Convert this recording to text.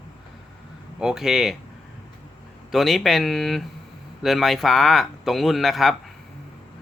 โอเค ตัวนี้เป็น เรือนไมล์ฟ้าตรงรุ่นนะครับ